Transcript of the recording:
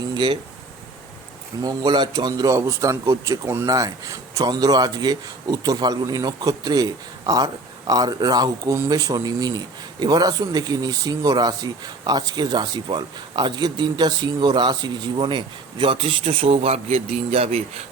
সিংহে, মঙ্গল আর চন্দ্র অবস্থান করছে কন্যায়, চন্দ্র আজকে উত্তর ফাল্গুনী নক্ষত্রে, আর রাহু কুম্ভে, শনি মিনে। এবার আসুন দেখিনি সিংহ রাশি আজকের রাশিফল। আজকের দিনটা সিংহ রাশির জীবনে যথেষ্ট সৌভাগ্যের দিন যাবে।